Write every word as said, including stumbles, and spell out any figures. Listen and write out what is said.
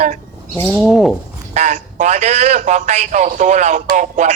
โอ้ จ้ะขอเด้อขอไก่เก่าตัวเหล่าเก่าขวด